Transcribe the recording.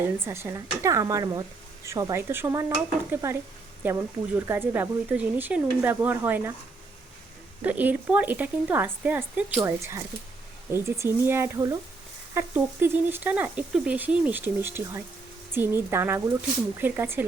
Balance আসে না। এটা আমার মত, সবাই তো সমান নাও করতে পারে। যেমন পুজোর কাজে ব্যবহৃত জিনিসে নুন ব্যবহার হয় না। তো এরপর এটা কিন্তু আস্তে আস্তে জল ছাড়বে। এই যে চিনি অ্যাড হলো। আর তক্তি জিনিসটা না একটু বেশিই মিষ্টি মিষ্টি হয়, চিনির দানাগুলো ঠিক মুখের কাছে।